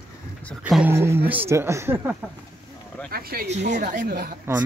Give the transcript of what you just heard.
Oh, missed it. Actually, you hear that impact? Oh.